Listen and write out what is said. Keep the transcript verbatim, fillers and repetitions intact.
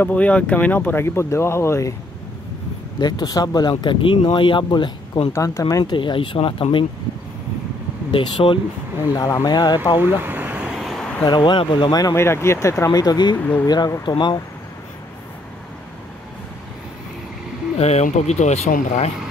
Podía haber caminado por aquí por debajo de, de estos árboles, aunque aquí no hay árboles constantemente, hay zonas también de sol en la Alameda de Paula. Pero bueno, por lo menos mira aquí este tramito aquí lo hubiera tomado eh, un poquito de sombra, ¿eh?